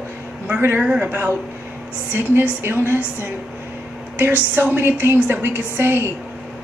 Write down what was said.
Murder, about sickness, illness, and there's so many things that we could say.